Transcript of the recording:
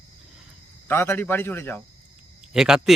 তাড়াতাড়ি বাড়ি চলে যাও। এ কার্তিক।